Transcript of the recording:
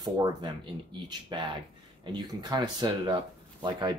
4 of them in each bag. And you can kind of set it up like I